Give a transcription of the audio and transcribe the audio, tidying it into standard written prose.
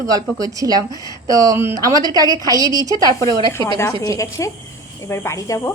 গল্প করছিলাম। তো আমাদেরকে আগে খাইয়ে দিয়েছে, তারপরে ওরা খেতে বসেছে। হয়ে গেছে, এবার বাড়ি যাব।